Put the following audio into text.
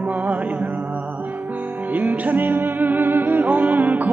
Mah ila inṭhenin awm.